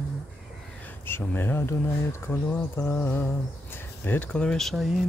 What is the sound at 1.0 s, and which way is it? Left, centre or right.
Speech, left.